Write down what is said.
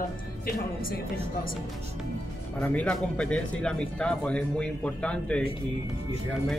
非常荣幸，也非常高兴。 Para mí la competencia y la amistad pues es muy importante y realmente.